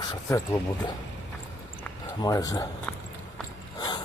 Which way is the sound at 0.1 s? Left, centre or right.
Centre.